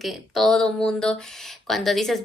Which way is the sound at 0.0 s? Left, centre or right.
Centre.